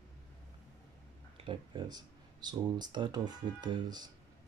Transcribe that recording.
like this. So we'll start off with this.